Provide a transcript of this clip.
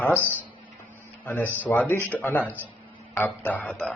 ઘાસ અને સ્વાદિષ્ટ અનાજ આપતા હતા.